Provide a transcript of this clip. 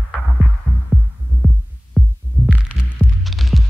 (no speech)